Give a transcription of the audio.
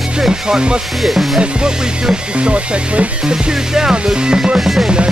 Drink cart must be it. That's what we do if we Star Trek clean. And shoot down, those people are insane.